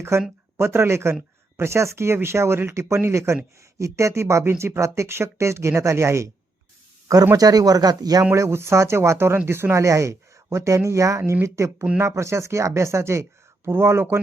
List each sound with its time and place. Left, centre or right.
0.1 s speech: right
7.3 s speech: right
8.4 s speech: right